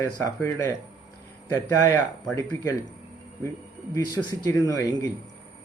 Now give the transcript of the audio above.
സഭയുടെ തെറ്റായ പഠിപ്പിക്കൽ വിശ്വസിച്ചിരുന്നു എങ്കിൽ.